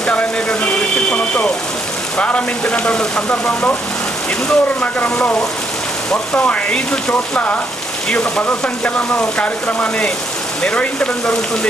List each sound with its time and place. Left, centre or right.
0.1 s a sound: left
2.1 s speech: left
6.4 s speech: left